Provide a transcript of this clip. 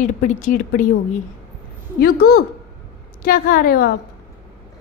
चीड़पड़ी चीड़पड़ी होगी। युगू क्या खा रहे हो आप?